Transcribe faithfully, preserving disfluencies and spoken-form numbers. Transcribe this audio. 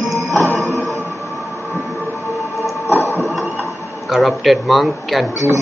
Corrupted Monk and True.